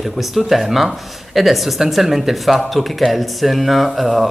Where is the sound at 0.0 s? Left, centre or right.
Centre.